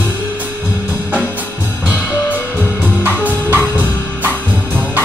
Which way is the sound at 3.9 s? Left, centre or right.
Centre.